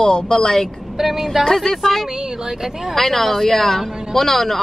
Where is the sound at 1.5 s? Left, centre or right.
Centre.